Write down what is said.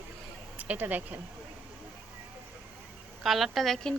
এটা দেখেন, কালারটা দেখেন।